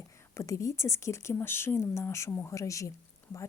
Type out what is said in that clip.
Подивіться, скільки машин в нашому гаражі.